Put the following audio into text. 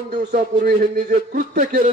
दिवसापूर्वी ह्यांनी जे कृत्य केलं.